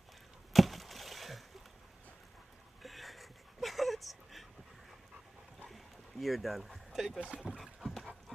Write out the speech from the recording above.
You're done. Take us.